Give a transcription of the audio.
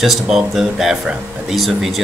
Just above the diaphragm at the esophageal.